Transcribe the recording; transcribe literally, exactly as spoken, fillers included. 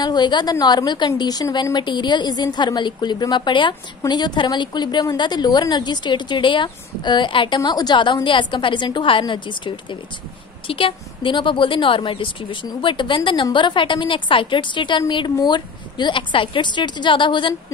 نال ہوئے گا؟ The normal condition when material is in thermal equilibrium. آ پڑھیا ہنے، جو تھرمل ایکوئلیبریم ہوندا تے lower energy state جیہڑے آ ایٹم آ، اوہ زیادہ ہوندے as comparison to higher energy state دے وچ، ٹھیک ہے؟ جیہنوں آپاں بولدے normal distribution. But when the number of atom in excited state are made more, جدوں ایکسائٹڈ سٹیٹ چ زیادہ ہو جان۔